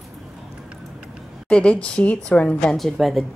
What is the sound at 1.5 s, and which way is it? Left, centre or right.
A woman's voice, centre.